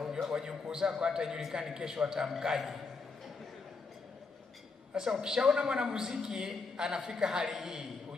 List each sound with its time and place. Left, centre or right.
0.0 s a man's voice: centre
4.9 s a man's voice: centre